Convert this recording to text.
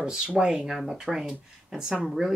Swaying on the train, and some really